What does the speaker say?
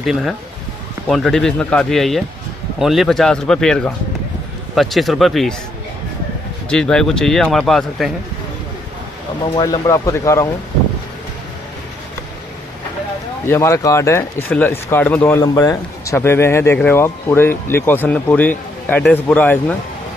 में है, क्वान्टिटी भी इसमें काफ़ी आई है। ओनली 50 रुपये पेयर का, 25 रुपये पीस। जिस भाई को चाहिए हमारे पास आ सकते हैं। अब मैं मोबाइल नंबर आपको दिखा रहा हूँ। ये हमारा कार्ड है, इस कार्ड में दोनों नंबर हैं छपे हुए हैं, देख रहे हो आप। पूरे लोकेशन में पूरी एड्रेस पूरा है इसमें।